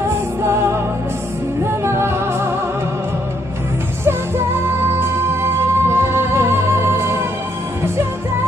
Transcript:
Star de cinéma. Je t'aime, je t'aime.